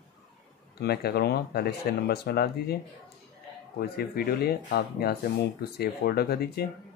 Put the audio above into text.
तो मैं क्या करूँगा, पहले इसे नंबर्स में ला दीजिए, कोई सी वीडियो लिए आप यहाँ से move to save folder कर दीजिए।